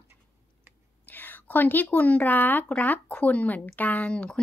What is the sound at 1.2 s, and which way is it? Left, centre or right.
Speech, left.